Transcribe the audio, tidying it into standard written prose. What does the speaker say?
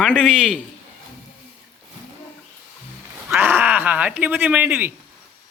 માંડવી. હા હા, આટલી બધી માંડવી.